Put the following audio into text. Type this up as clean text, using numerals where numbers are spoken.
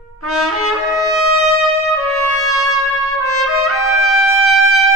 (no speech)